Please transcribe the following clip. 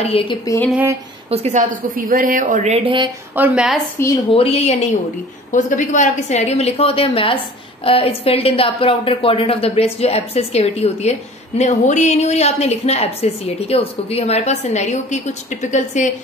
रही है कि पेन है, उसके साथ उसको फीवर है और रेड है और मैस फील हो रही है या नहीं हो रही। वो कभी कभार आपके सिनेरियो में लिखा होता है mass is felt in the upper outer quadrant of the breast, जो एब्सेस कैविटी होती है, हो रही है नहीं हो रही, आपने लिखना एब्सेस ही है, ठीक है उसको, क्योंकि हमारे पास सिनेरियो की कुछ टिपिकल से।